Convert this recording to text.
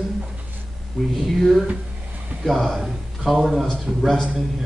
We hear God calling us to rest in Him.